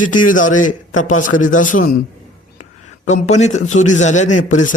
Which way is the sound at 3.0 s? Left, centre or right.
Left.